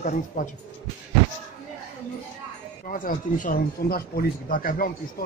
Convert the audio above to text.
Care nu-ți place. Exclamația la Timișoara, un sondaj politic. Dacă avea un pistol,